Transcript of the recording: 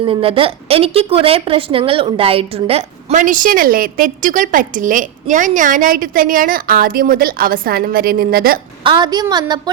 നിന്നത്. എനിക്ക് കുറെ പ്രശ്നങ്ങൾ ഉണ്ടായിട്ടുണ്ട്. മനുഷ്യനല്ലേ, തെറ്റുകൾ പറ്റില്ലേ? ഞാൻ ഞാനായിട്ട് തന്നെയാണ് ആദ്യം മുതൽ അവസാനം വരെ നിന്നത്. ആദ്യം വന്നപ്പോൾ.